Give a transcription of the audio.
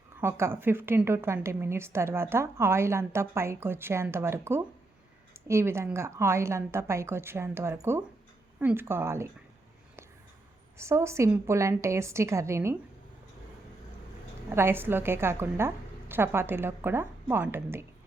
ఒక 15 to 20 minutes తర్వాత oil అంతా పైకి వచ్చేంత వరకు, ఈ విధంగా ఆయిల్ అంతా పైకి వచ్చేంత వరకు ఉంచుకోవాలి. So simple and tasty కర్రీని రైస్లోకే కాకుండా చపాతీలోకి కూడా బాగుంటుంది.